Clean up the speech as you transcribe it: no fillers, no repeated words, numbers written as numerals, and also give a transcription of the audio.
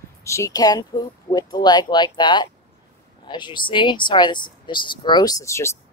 She can poop with the leg like that. As you see, sorry, this is gross. It's just